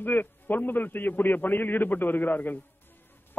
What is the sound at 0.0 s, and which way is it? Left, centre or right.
A woman's voice, left.